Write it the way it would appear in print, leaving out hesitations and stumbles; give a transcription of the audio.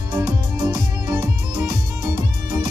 (no speech)